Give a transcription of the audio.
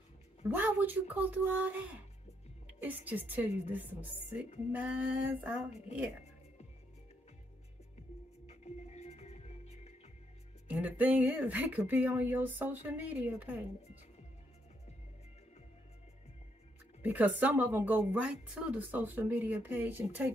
Why would you go through all that? It's just tell you there's some sick minds out here. And the thing is, they could be on your social media page. Because some of them go right to the social media page and take